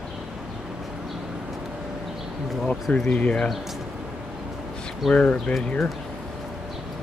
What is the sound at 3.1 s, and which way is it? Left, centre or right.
Speech, left.